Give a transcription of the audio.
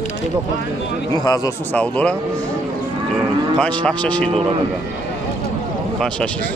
9000 сум савдо дора. 5-6 та шир дорад ага. 5-6.